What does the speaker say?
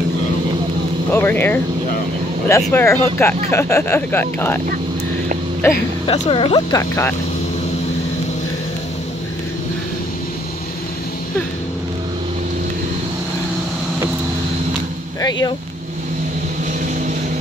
Over here. Yeah, I don't know. But that's where our hook got caught. That's where our hook got caught. All right, you.